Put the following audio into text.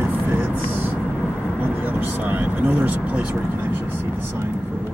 If it's on the other side. I know there's a place where you can actually see the sign for.